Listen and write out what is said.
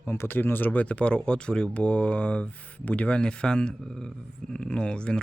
Вам потрібно зробити пару отворів, бо будівельний фен, ну, він.